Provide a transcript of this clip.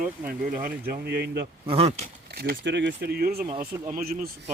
Bakmayın böyle hani canlı yayında göstere göstere yiyoruz ama asıl amacımız.